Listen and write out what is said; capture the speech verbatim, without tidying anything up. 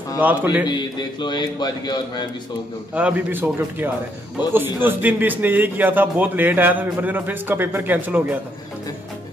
रात को ले भी देख लो, एक बज गया और मैं भी सो के उठा। अभी भी सो के उठ के आ रहा है। उस उस दिन भी इसने यही किया था, बहुत लेट आया था पेपर देने, फिर इसका पेपर कैंसिल हो गया था।